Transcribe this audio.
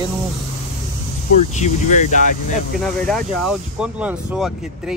Num esportivo de verdade, né? É, porque na verdade a Audi, quando lançou a Q3